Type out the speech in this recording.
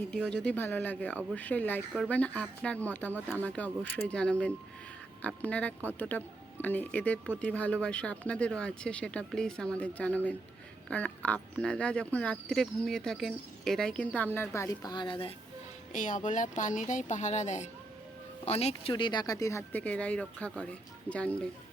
Video যদি ভালো লাগে অবশ্যই লাইক করবেন, আপনার মতামত আমাকে অবশ্যই জানাবেন। আপনারা কতটা মানে এদের প্রতি ভালোবাসা আপনাদেরও আছে সেটা প্লিজ আমাদের জানাবেন। কারণ আপনারা যখন রাত্রে ঘুমিয়ে থাকেন এরাই কিন্তু আপনার বাড়ি পাহারা দেয়, এই অবলা প্রাণীরাই পাহারা দেয়। অনেক চুরি ডাকাতির হাত থেকে এরাই রক্ষা করে, জানবেন।